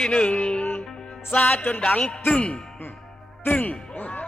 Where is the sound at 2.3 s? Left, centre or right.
Left.